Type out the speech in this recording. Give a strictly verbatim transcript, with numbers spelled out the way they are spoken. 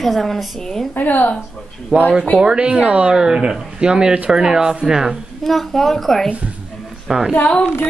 Because I want to see it. I know. While recording, or you want me to turn it off now? No, while recording. Fine. Now I'm.